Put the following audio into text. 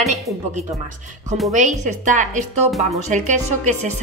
Un poquito más. Como veis, está esto, vamos, el queso que se